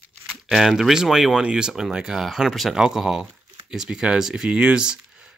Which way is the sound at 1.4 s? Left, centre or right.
Centre.